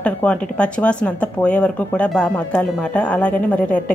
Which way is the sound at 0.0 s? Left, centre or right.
Centre.